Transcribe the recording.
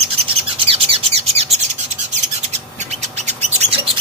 (no speech)